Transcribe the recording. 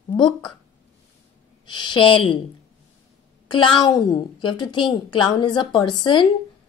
Book, shell, clown. You have to think clown is a person.